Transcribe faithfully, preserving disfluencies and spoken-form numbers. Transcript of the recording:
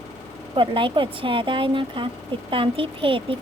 กดไลค์กดแชร์ได้นะคะ ติดตามที่เพจ